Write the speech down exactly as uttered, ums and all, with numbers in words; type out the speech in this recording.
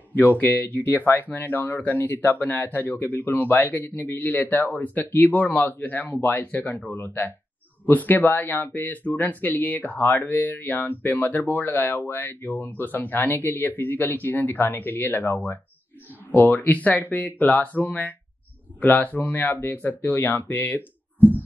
जो कि G T A five मैंने डाउनलोड करनी थी तब बनाया था, जो कि बिल्कुल मोबाइल के जितनी बिजली लेता है और इसका कीबोर्ड माउस जो है मोबाइल से कंट्रोल होता है। उसके बाद यहाँ पे स्टूडेंट्स के लिए एक हार्डवेयर यहाँ पे मदरबोर्ड लगाया हुआ है, जो उनको समझाने के लिए फिजिकली चीज़ें दिखाने के लिए लगा हुआ है। और इस साइड पे क्लासरूम है, क्लासरूम में आप देख सकते हो यहाँ पे।